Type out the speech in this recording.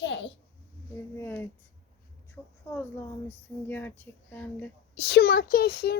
Şey. Evet. Çok fazla almışsın gerçekten de. Şu makyajım.